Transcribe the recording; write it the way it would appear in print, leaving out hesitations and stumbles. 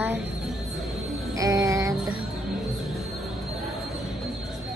And